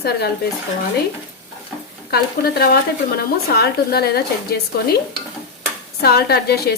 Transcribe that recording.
ఒకసారి కలిపేసుకోవాలి. కలుపుకున్న తర్వాత ఇప్పుడు మనము సాల్ట్ ఉందా లేదా చెక్ చేసుకొని సాల్ట్ అడ్జస్ట్.